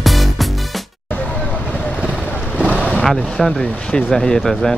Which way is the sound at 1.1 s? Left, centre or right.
Left.